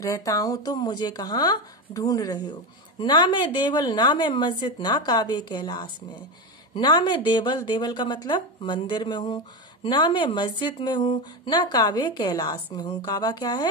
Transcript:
रहता हूँ, तुम मुझे कहाँ ढूंढ रहे हो। ना मैं देवल ना मैं मस्जिद ना काबे कैलाश में। ना मैं देवल, देवल का मतलब मंदिर में हूँ, ना मैं मस्जिद में हूँ, ना काबे कैलाश में हूँ। काबा क्या है?